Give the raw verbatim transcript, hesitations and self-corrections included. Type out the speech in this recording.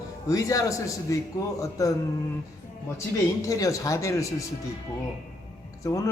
의자로 쓸 수도 있고 어떤 뭐 집의 인테리어 좌대를 쓸 수도 있고. 그래서 오늘.